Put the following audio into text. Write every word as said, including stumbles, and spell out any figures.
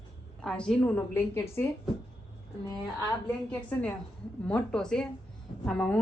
આ જીનુનો બ્લેન્કેટ છે અને આ બ્લેન્કેટ છે ને મોટો છે. આમાં હું.